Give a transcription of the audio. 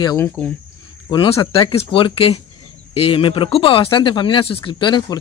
Aún con los ataques, porque me preocupa bastante, familia, suscriptores, porque